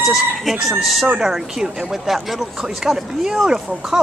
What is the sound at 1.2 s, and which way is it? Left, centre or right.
Speech, centre.